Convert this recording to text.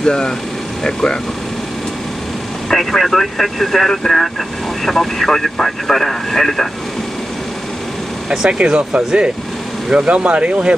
Da Eco Eco. 36270 Grata. Vamos chamar o fiscal de pátio para realizar. Aí sabe o que eles vão fazer? Jogar uma areia, um